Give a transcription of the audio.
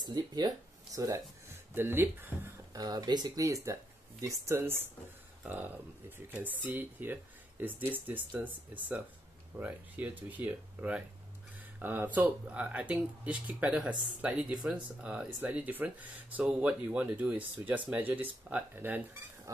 Lip here, so that the lip basically is that distance, if you can see here, is this distance itself, right here to here, right? So I think each kick pedal has slightly different, it's slightly different. So what you want to do is to just measure this part and then